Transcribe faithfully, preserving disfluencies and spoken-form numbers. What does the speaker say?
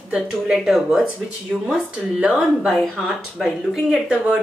The two letter words which you must learn by heart by looking at the word.